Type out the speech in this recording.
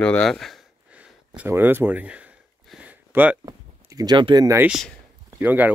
Know that. So I went in this morning. But you can jump in nice. You don't got to